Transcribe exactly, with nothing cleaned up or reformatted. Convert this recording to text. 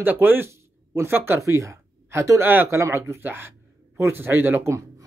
ده كويس ونفكر فيها، هتقول آه كلام عزوز صح. فرصة سعيدة لكم.